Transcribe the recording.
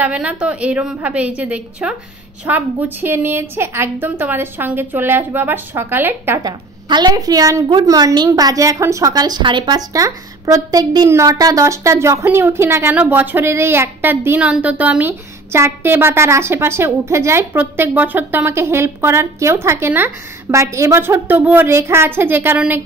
যাবে না। তো এরমভাবে এই যে দেখছো সব গুছিয়ে নিয়েছে একদম। তোমাদের সঙ্গে চলে আসবো আবার সকালে। Tata. Hello everyone, good morning. বাজে এখন সকাল 5:30। প্রত্যেক দিন 9টা 10টা যখনই উঠি না কেন, বছরের এই একটা দিন অন্তত আমি 4টে বা তার আশেপাশে উঠে যাই। প্রত্যেক বছর তো আমাকে হেল্প করার কেউ থাকে না, বাট এবছর তবুও রেখা আছে, যে কারণে।